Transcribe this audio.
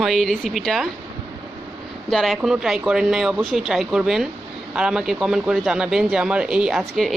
হয় এই রেসিপিটা। যারা এখনও ট্রাই করেন নাই অবশ্যই ট্রাই করবেন আর আমাকে কমেন্ট করে জানাবেন যে আমার এই আজকের।